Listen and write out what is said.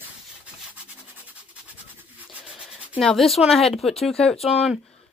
Now this one I had to put two coats on.